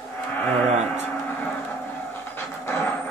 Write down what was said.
Alright.